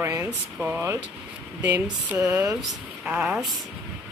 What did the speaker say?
Called themselves as.